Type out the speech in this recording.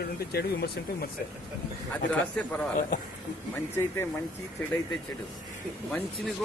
ఉంటే చెడు, విమర్శ అంటే విమర్శ. అది రాస్తే పర్వాలేదు. మంచి అయితే మంచి, చెడు అయితే చెడు. మంచిని.